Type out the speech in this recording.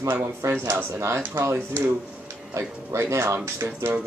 My one friend's house, and I probably threw, like right now, I'm just gonna throw a